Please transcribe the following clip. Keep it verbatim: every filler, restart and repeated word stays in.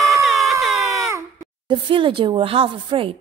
The villagers were half afraid.